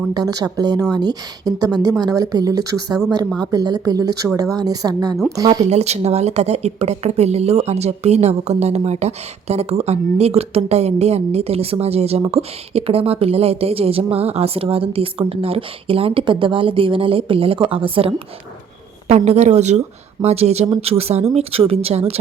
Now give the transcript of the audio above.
ఉంటానో చెప్పలేను అని. ఇంతమంది మానవుల పెళ్ళిళ్ళు చూసావు, మరి మా పిల్లల పెళ్ళిళ్ళు చూడవా అనేసి అన్నాను. మా పిల్లలు చిన్నవాళ్ళు కదా, ఇప్పుడెక్కడ పెళ్ళిళ్ళు అని చెప్పి నవ్వుకుందనమాట. తనకు అన్నీ గుర్తుంటాయండి, అన్నీ తెలుసు మా జేజమ్మకు. ఇక్కడ మా పిల్లలైతే జేజమ్మ ఆశీర్వాదం తీసుకుంటున్నారు. ఇలాంటి పెద్దవాళ్ళ దీవెనలే పిల్లలకు అవసరం. పండుగ రోజు మా జేజమ్మను చూశాను, మీకు చూపించాను.